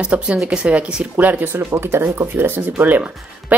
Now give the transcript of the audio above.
Esta opción de que se ve aquí circular, yo se lo puedo quitar desde configuración sin problema.